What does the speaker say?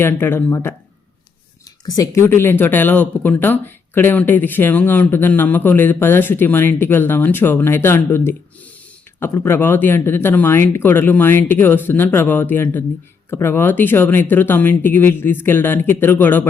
అంటాడనమాట. సెక్యూరిటీ లేని చోట ఎలా ఒప్పుకుంటాం, ఇక్కడే ఉంటే ఇది క్షేమంగా ఉంటుందని నమ్మకం లేదు, పదా శృతి మన ఇంటికి వెళ్దామని శోభన అయితే అంటుంది. అప్పుడు ప్రభావతి అంటుంది, తను మా ఇంటి కోడలు మా ఇంటికే వస్తుందని ప్రభావతి అంటుంది. ఇక ప్రభావతి శోభన ఇద్దరు తమ ఇంటికి వీళ్ళు తీసుకెళ్ళడానికి ఇద్దరు గొడవ.